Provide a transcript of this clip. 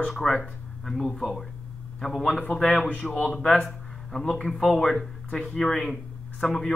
Correct and move forward. Have a wonderful day. I wish you all the best. I'm looking forward to hearing some of your